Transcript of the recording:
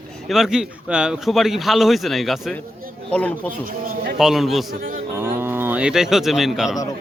এবার কি সুপারি কি ভালো হয়েছে না এই গাছে? ফলন প্রচুর। ফলন প্রচুর। ও, এটাই হচ্ছে মেইন কারণ।